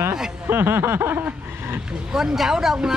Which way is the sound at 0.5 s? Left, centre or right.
Right.